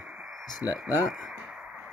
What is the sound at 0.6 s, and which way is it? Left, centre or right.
Speech, left.